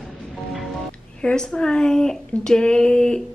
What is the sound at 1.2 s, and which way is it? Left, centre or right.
Speech, left.